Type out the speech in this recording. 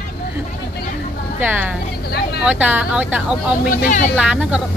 ចាឲ្យតាអ៊ំអ៊ំមីងមីងឈប់ឡានហ្នឹងក៏រត់។